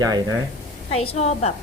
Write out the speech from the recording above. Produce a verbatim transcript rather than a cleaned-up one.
ญ่นะ ใครชอบแบบ